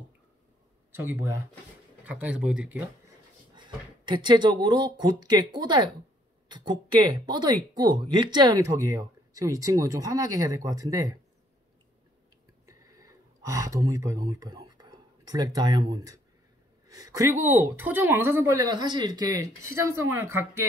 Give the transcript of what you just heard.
저기 뭐야, 가까이서 보여드릴게요. 대체적으로 곧게 뻗어 있고 일자형의 턱이에요. 지금 이 친구는 좀 환하게 해야 될 것 같은데, 아, 너무 이뻐요, 너무 이뻐요, 너무 이뻐요. 블랙 다이아몬드. 그리고 토종 왕사슴벌레가 사실 이렇게 시장성을 갖게.